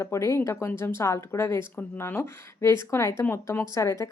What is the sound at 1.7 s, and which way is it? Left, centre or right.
A woman's voice, left.